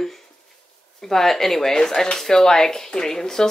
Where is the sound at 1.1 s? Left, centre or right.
Centre.